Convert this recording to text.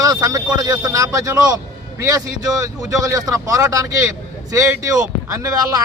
సమ్మె కూడా చేస్తున్న నేపథ్యంలో పిఎస్సి ఉద్యోగులు చేస్తున్న పోరాటానికి సిఐటియు అన్ని వేళ.